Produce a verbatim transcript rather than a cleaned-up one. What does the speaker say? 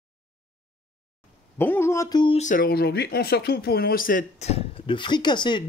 Bonjour à tous, alors aujourd'hui on se retrouve pour une recette de fricassée.